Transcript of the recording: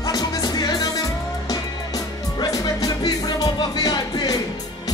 I come to stay enemy. Respect to the people them over VIP.